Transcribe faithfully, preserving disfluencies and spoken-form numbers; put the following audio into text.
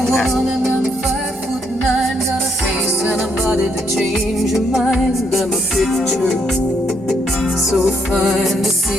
One and I'm five foot nine, got a face and a body to change your mind. I'm a picture so fine to see.